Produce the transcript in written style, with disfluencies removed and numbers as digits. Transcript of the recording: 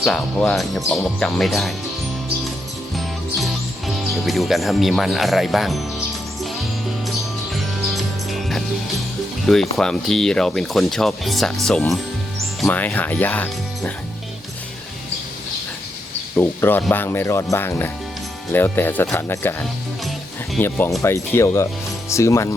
เปล่าเพราะว่าเฮียป๋องบอกจำไม่ได้ เดี๋ยวไปดูกันครับมีมันอะไรบ้าง ด้วยความที่เราเป็นคนชอบสะสม ไม้หายากนะ ปลูกรอดบ้างไม่รอดบ้างนะ แล้วแต่สถานการณ์ เฮียป๋องไปเที่ยวก็ซื้อมัน